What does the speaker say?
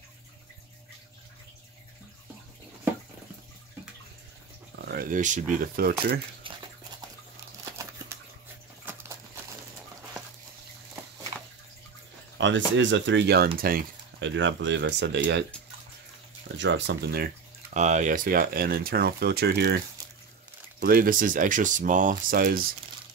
Alright, this should be the filter. This is a 3-gallon tank. I do not believe I said that yet. I dropped something there. Yes, we got an internal filter here. I believe this is extra small size.